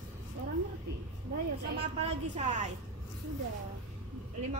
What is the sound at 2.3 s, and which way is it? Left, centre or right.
Speech, right.